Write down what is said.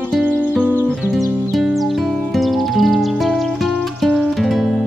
(no speech)